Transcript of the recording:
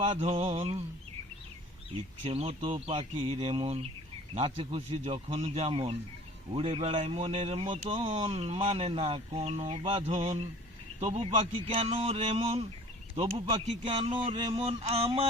বাঁধন। ইচ্ছে মতো পাখি রেমন নাচে খুশি যখন যেমন, উড়ে বেড়ায় মনের মতন, মানে না কোনো বাঁধন। তবু পাখি কেন রেমন, তবু পাখি কেন রেমন আমার।